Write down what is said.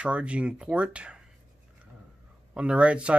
Charging port. On the right side.